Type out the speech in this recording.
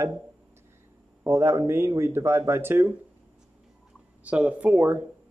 Well, that would mean we divide by 2. So the 4